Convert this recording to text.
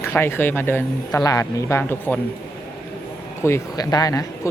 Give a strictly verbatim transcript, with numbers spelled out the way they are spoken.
ใครเคยมาเดินตลาดนี้บ้างทุกคน คุยกันได้นะพูด